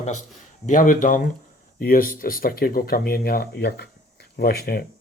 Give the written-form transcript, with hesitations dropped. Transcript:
Natomiast Biały Dom jest z takiego kamienia jak właśnie.